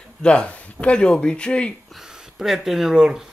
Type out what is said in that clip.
Da, ca de obicei, prietenilor,